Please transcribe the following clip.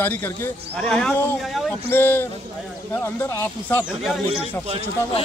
जारी करके उनको अपने अंदर आत्मसात करने की, स्वच्छता को।